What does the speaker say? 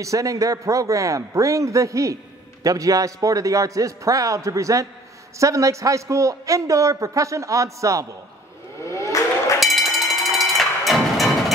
Presenting their program, Bring the Heat, WGI Sport of the Arts is proud to present Seven Lakes High School Indoor Percussion Ensemble.